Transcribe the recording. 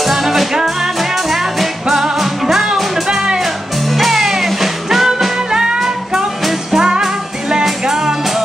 Son of a gun, we'll have big fun down the bayou. Hey, down my life, crawfish pie, filet gumbo.